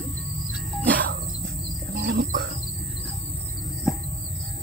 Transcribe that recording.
Daming lamok.